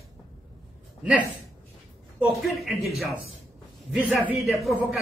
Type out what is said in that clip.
9. Aucune indulgence vis-à-vis des provocations.